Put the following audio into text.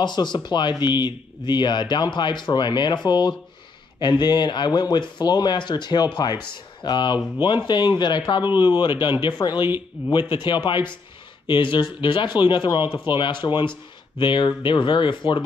Also supplied the downpipes for my manifold. And then I went with Flowmaster tailpipes. One thing that I probably would have done differently with the tailpipes is there's absolutely nothing wrong with the Flowmaster ones. They were very affordable.